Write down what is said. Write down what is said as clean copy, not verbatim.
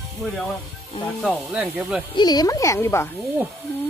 มื้อเดียวครับ ตากเช้าแลงเก็บเลย อีหลีมันแห้งอยู่บ่ โอ้